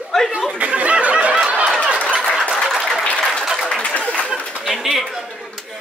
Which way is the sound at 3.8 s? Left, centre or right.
Left.